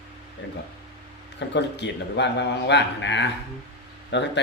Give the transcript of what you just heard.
อิหยังก็ คันคอนกรีตน่ะไปวาง วาง วาง วางหั้นนะ แล้วทางใต